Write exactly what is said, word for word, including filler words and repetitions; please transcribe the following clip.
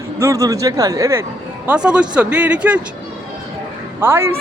Durduracak hali. Evet. Masal uçsun. Bir, iki, üç. Hayır.